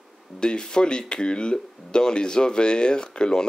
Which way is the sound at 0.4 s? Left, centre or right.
Centre.